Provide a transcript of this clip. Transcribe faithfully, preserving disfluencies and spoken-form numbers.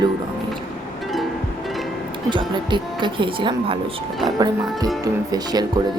Blue রঙের। Chocolate কেকটা খেয়েছিলাম, ভালো ছিল। তারপরে মাকে একটু আমি ফেসিয়াল করে।